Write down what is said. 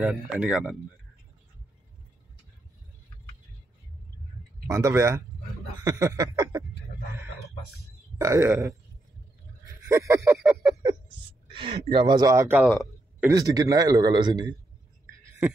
Kan? Ini kanan. Mantap ya. Mantap. Lepas. Ayo. Nggak masuk akal. Ini sedikit naik loh kalau sini.